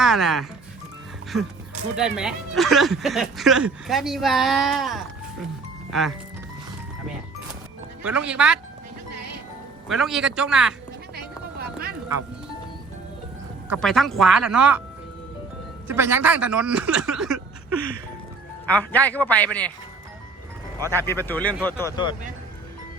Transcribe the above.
น่ะ พูดได้ไหม คานิวา อ่ะ แม่ เปิดลงอีกบัสเปิดลงอีกกระจกนะ เอาก็ไปทางขวาแหละเนาะจะไปยังทางถนน เอาย้ายขึ้นมาไปปะเนี่ยอ๋อถ้าปิดประตูเลื่อมโทษโทษโทษ